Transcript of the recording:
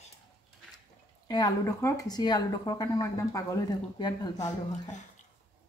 এই আলুডোখৰ, খিচিৰি আলুডোখৰৰ কাৰণে মই একদম পাগল হৈ থাকোঁ, বিৰাট ভাল পাওঁ আলুডোখৰ খাই।